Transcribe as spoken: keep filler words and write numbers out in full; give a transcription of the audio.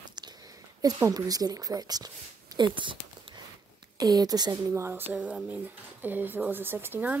This bumper is getting fixed. It's, it's a seventy model, so I mean, if it was a sixty-nine